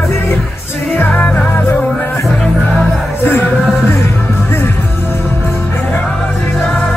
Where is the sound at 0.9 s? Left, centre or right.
Left.